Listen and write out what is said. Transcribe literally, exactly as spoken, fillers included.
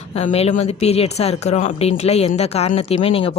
மேலும் வந்து பீரியட்ஸாக இருக்கிறோம் அப்படின்ட்டுல எந்த காரணத்தையுமே நீங்கள்.